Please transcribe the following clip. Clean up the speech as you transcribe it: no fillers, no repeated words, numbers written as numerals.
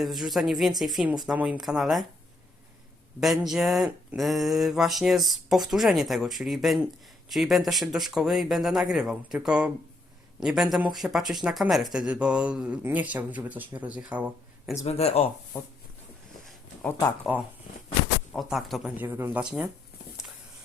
Wrzucenie więcej filmów na moim kanale będzie właśnie powtórzenie tego, czyli będę szedł do szkoły i będę nagrywał. Tylko nie będę mógł się patrzeć na kamerę wtedy, bo nie chciałbym, żeby coś mnie rozjechało. Więc będę o tak, o. O tak to będzie wyglądać, nie?